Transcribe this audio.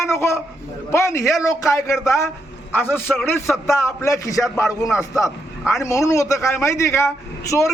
नको. पण हे लोक काय करता, असं सगळी सत्ता आपल्या खिशात बाळगून असतात आणि म्हणून होतं काय माहिती का, चोर.